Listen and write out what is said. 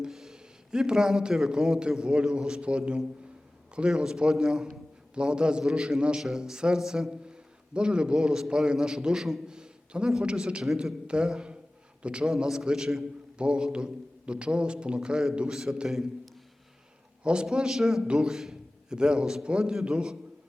І прагнути виконувати волю Господню. Коли Господня благодать зворушує наше серце, Божа любов розпалює нашу душу, то нам хочеться чинити те, до чого нас кличе Бог, до чого спонукає Дух Святий. Господь же Дух, і де Господній Дух,